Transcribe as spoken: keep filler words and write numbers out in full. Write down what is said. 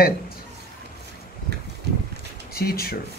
Head teacher.